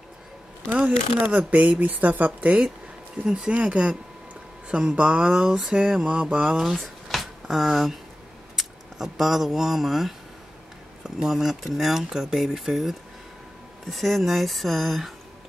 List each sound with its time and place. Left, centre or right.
0.7 s speech: right
3.3 s speech: centre
6.5 s speech: centre